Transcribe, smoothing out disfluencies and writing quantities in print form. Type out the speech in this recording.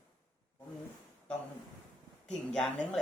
ผมต้องทิ้งอย่างหนึ่งแหละ